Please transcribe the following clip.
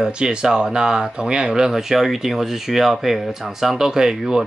介绍啊。那同样有任何需要预定或是需要配合的厂商，都可以与我。